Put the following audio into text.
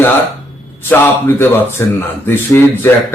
আর চাপ নিতে পারছেন না। দেশের যে একটা